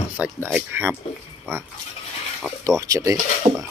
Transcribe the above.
សាច់ដែកហាប់បាទអត់ទាស់ចិត្តទេបាទ។